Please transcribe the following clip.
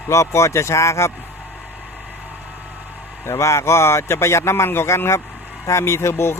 รอบก็จะช้าครับ แต่ว่าก็จะประหยัดน้ำมันกว่ากันครับ ถ้ามีเทอร์โบ